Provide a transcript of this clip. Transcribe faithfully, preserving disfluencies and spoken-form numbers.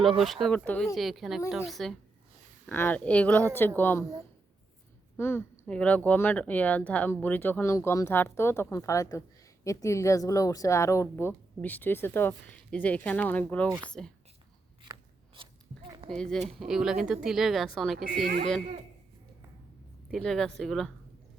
পরিষ্কার করতে ওই যে এখানে একটা উঠছে। আর এগুলো হচ্ছে গম। হুম, এগুলো গমের ইয়া, বুড়ি যখন গম ঝাড়তো তখন ফালাইতো। এই তিল গাছগুলো উঠছে, আরও উঠবো, বৃষ্টি হয়েছে তো। এই যে এখানে অনেকগুলো উঠছে। এই যে এগুলো কিন্তু তিলের গাছ, অনেকে চিনবেন তিলের গাছ এগুলো।